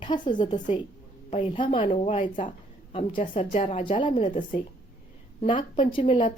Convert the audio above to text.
सजत असे. पहिला मान ओवाळायचा आमच्या सर्जा राजाला मिळत असे. नागपंचमीला.